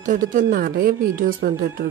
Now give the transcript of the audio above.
அடுத்தடுத்து நிறைய வீடியோஸ் வந்துட்டு.